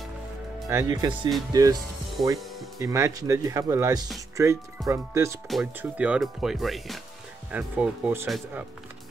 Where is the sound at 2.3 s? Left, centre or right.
Centre.